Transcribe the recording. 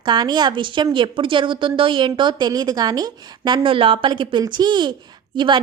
కానీ ఆ విషయం ఎప్పుడు జరుగుతుందో ఏంటో తెలియదు. కానీ నన్ను లోపలికి పిలిచి ఇవన్నీ.